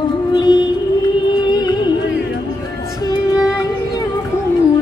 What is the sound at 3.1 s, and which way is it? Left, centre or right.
Music, centre.